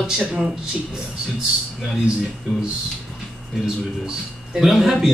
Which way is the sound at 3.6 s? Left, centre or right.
Centre.